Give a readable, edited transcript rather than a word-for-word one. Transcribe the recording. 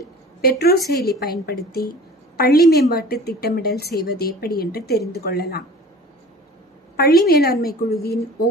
பெற்றோர் செயலி பயன்படுத்தி பள்ளி மேம்பாட்டு திட்டமிடல் செய்வது எப்படி என்று தெரிந்து கொள்ளலாம். பள்ளி மேலாண்மை குழுவின்.